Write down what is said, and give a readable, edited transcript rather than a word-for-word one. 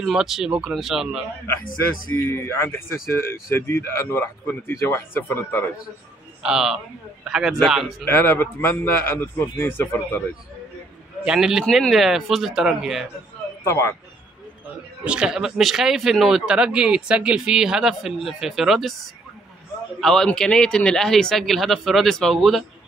الماتش بكره ان شاء الله؟ إحساسي، عندي إحساس شديد انه راح تكون نتيجة 1-0 للترجي. آه، حاجة تزعل. لكن أنا بتمنى انه تكون 2-0 للترجي. يعني الاثنين فوز للترجي يعني. طبعا. مش خايف انه الترجي يتسجل فيه هدف في رادس، أو إمكانية ان الأهلي يسجل هدف في رادس موجودة؟